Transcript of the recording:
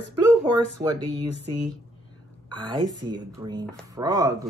Blue horse, what do you see? I see a green frog.